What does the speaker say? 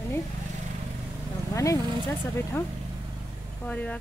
अनि भगवानै हुनुहुन्छ सबै ठाउँ। परेवा।